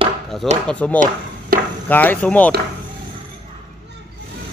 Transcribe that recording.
Thả xuống con số 1. Cái số 1.